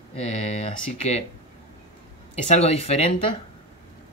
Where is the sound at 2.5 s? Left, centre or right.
Left.